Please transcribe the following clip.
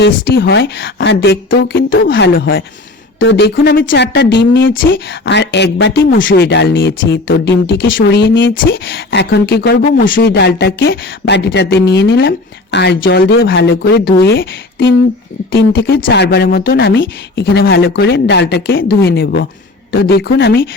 Tasty হয় আর দেখতেও কিন্তু ভালো হয়। তো দেখুন, আমি 4টা ডিম নিয়েছি আর এক বাটি মুসুরি ডাল নিয়েছি। তো ডিমটিকে সরিয়ে নিয়েছি। এখন কি করব, মুসুরি ডালটাকে বাটিটাতে নিয়ে নিলাম আর জল দিয়ে ভালো করে ধুয়ে তিন থেকে চারবারের মতন আমি এখানে ভালো করে ডালটাকে ধুয়ে নেব। তো দেখুন, আমি